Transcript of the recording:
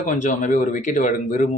கொஞ்சம் மேபி ஒரு விக்கெட் விரும்பும்.